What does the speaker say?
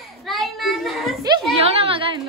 Ih, yona maga.